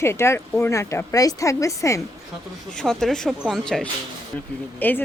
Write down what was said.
এটার ওড়নাটা প্রাইস থাকবে সেম 1750। এই যে।